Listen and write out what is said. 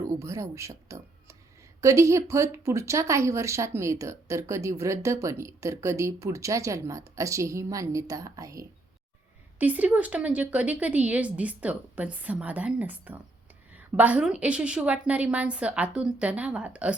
उभं राहू शकतं. कधी हे फळ पुढच्या काही वर्षात मिळतं, तर कधी वृद्धपणी, तर कधी पुढच्या जन्मात, अशीही मान्यता आहे. तिसरी गोष्ट म्हणजे कधी कधी यश दिसतं पण समाधान नसतं. बाहेरून यशस्वी वाटणारी माणसं आतून तणावात.